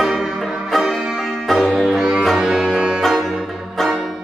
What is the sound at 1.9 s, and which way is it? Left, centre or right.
Music, centre.